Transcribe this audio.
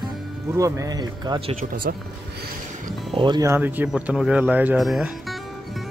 बुरुआ में एक कांच है छोटा सा, और यहाँ देखिए बर्तन वगैरह लाए जा रहे हैं।